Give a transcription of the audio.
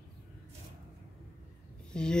ये।